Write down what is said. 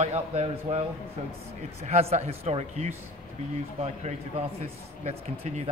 Up there as well, so it has that historic use to be used by creative artists. Let's continue that.